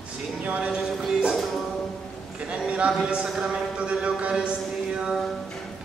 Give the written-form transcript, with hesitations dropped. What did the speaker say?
Signore Gesù Cristo, che nel mirabile sacramento dell'Eucarestia